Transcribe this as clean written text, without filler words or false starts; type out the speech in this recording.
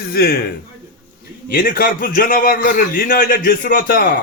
Sizi. Yeni karpuz canavarları Lina ile Cesur Ata.